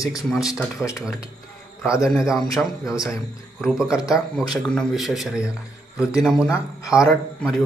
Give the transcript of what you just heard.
6 మార్చి 31 వరకు. ప్రాధాన్యత అంశం వ్యవసాయం. రూపకర్త మోక్షగుండం విశ్వేశ్వరయ్య. వృద్ధి నమూనా హారట్ మరియు.